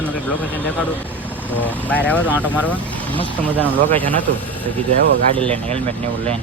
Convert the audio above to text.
કંઈક લોકેશન દેખાડું. તો બહાર આવ્યો તો આંટો મારવા, મસ્ત મજાનું લોકેશન હતું. તો કીધું આવ્યો ગાડી લઈને, હેલ્મેટ ને એવું લઈને.